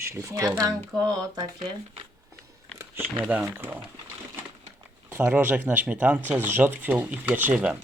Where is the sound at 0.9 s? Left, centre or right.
Right.